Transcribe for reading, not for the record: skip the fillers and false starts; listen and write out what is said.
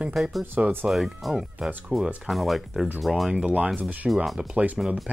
paper. So it's like, oh, that's cool. That's kind of like they're drawing the lines of the shoe out, the placement of the